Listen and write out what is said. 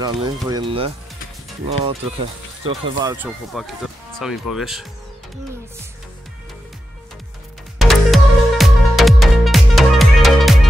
Rany wojenne. No trochę walczą chłopaki. To co mi powiesz? Nic.